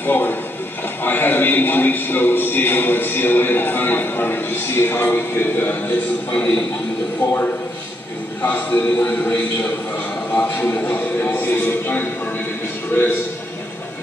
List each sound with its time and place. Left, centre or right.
0.0 s a sound: left
7.2 s a man's voice: left
11.2 s a man's voice: left